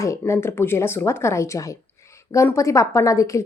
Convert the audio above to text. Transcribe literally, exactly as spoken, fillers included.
नंतर पूजेला सुरुवात करायची आहे. गणपती बाप्पांना देखील.